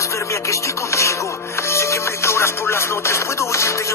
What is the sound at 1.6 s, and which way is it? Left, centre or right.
Music, left.